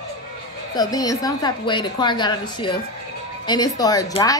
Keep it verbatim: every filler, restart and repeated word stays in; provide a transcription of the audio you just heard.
So then some type of way the car got out of shift and it started driving.